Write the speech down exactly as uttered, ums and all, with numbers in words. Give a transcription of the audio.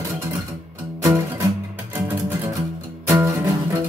(no speech)